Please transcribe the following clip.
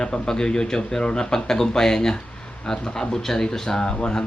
Ang pag-YouTube pero napagtagumpayan niya at nakaabot siya rito sa 100.